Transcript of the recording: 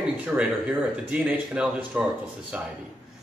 And curator here at the D&H Canal Historical Society.